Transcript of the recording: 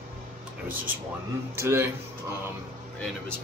It was just one today, and it was